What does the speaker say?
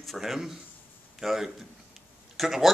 For him, couldn't have worked.